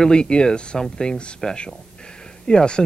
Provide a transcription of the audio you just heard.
Really is something special. Yes.